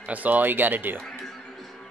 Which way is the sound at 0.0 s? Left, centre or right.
Right.